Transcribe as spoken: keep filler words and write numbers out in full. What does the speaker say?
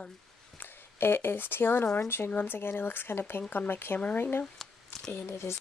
Um, it is teal and orange, and once again, it looks kind of pink on my camera right now. And it is